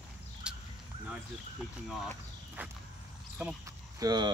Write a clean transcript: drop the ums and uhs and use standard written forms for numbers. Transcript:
Not just taking off. Come on. Good.